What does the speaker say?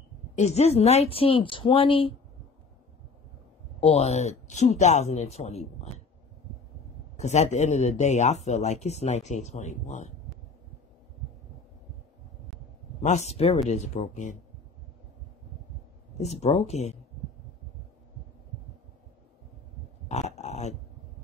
Is this 1920 or 2021? Because at the end of the day, I feel like it's 1921. My spirit is broken. It's broken. I